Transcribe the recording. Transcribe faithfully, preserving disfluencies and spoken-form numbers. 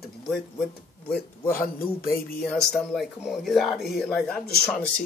with, with, with, with her new baby and her stuff. I'm like, come on, get out of here. Like, I'm just trying to see.